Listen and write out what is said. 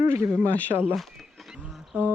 Gibi maşallah.